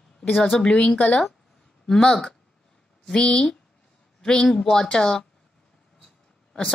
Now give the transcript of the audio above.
It is also blue in color. Mug. We drink water.